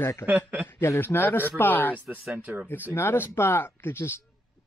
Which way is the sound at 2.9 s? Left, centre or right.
Left.